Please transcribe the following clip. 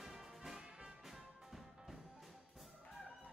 (no speech)